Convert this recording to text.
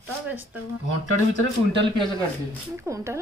ବ୍ୟସ୍ତ। ଘଣ୍ଟାଟେ ଭିତରେ କୁଇଣ୍ଟାଲ ପିଆଜ କାଟିଦେବି। କୁଇଣ୍ଟାଲ।